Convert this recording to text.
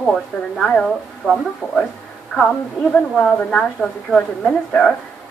The denial from the force comes even while the National Security Minister